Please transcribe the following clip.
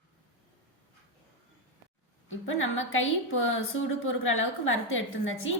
இப்போ நம்ம கை சூடு பொறுக்கிற அளவுக்கு வறுத்து எடுத்துருந்தாச்சு.